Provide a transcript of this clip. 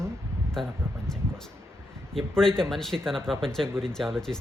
తన ప్రపంచం కోసం. ఎప్పుడైతే మనిషి తన ప్రపంచం గురించి ఆలోచిస్తాడో.